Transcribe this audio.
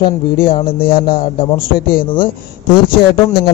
Video ആണ് ഇന്ന് ഞാൻ ഡെമോൺസ്ട്രേറ്റ് ചെയ്യുന്നത്. തീർച്ചയായിട്ടും നിങ്ങൾ.